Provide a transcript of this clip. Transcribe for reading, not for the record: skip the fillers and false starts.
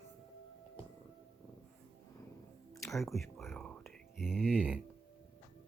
아이고 이뻐요, 우리 애기.